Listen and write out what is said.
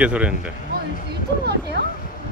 개설했는데. 유튜브 하세요?